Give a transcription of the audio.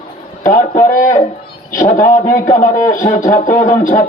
তারপরে শতাধিক আমাদের সেই ছাত্র এবং ছাত্রী।